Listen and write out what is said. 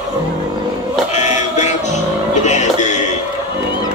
And that's the ball game.